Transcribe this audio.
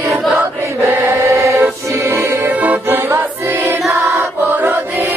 Добрий вечір, діва сина породила.